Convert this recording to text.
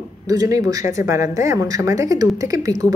দুজনেই বসে আছে বারান্দায়। এমন সময় দেখে দূর থেকে পিকু।